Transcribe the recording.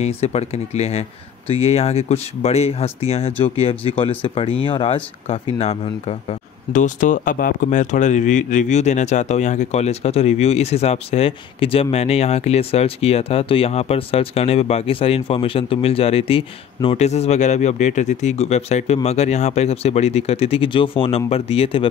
यहीं से पढ़ के निकले हैं। तो ये यहाँ के कुछ बड़े हस्तियाँ हैं जो कि FG college से पढ़ी हैं और आज काफ़ी नाम है उनका। दोस्तों अब आपको मैं थोड़ा रिव्यू देना चाहता हूँ यहाँ के कॉलेज का। तो रिव्यू इस हिसाब से है कि जब मैंने यहाँ के लिए सर्च किया था तो यहाँ पर सर्च करने पे बाकी सारी इन्फॉर्मेशन तो मिल जा रही थी, नोटिस वगैरह भी अपडेट रहती थी वेबसाइट पे, मगर यहाँ पर एक सबसे बड़ी दिक्कत थी कि जो फ़ोन नंबर दिए थे।